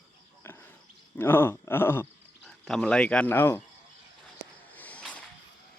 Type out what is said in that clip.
เอา เอา ทำอะไรกัน เอา